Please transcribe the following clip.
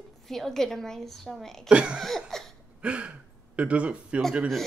Feel good in my stomach. It doesn't feel good in your...